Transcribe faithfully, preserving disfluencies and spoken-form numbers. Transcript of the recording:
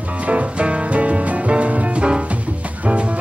(no speech)